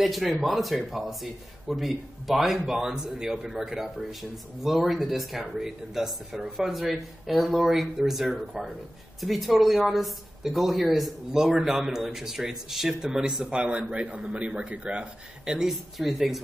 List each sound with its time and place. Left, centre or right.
0.0 s speech: centre